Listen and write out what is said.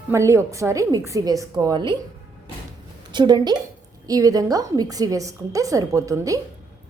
మళ్ళీ ఒకసారి మిక్సీ వేసుకోవాలి. చూడండి, ఈ విధంగా మిక్సీ వేసుకుంటే సరిపోతుంది.